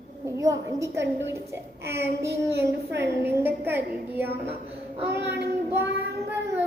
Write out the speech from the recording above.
അയ്യോ, ആൻറ്റി കണ്ടുപിടിച്ച. ആൻറ്റി, ഇനി എന്റെ ഫ്രണ്ടിന്റെ കല്യാണം. അവളാണെങ്കിൽ ഭയങ്കര.